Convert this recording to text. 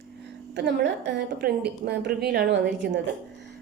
ഇപ്പം നമ്മൾ ഇപ്പോൾ പ്രിവ്യൂവിലാണ് വന്നിരിക്കുന്നത്.